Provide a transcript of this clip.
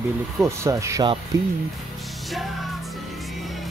Bili ko sa Shopee.